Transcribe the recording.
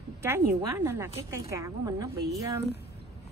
Trái nhiều quá nên là cái cây cà của mình nó bị.